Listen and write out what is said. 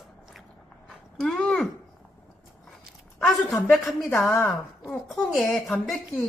아주 담백합니다. 콩에 단백질.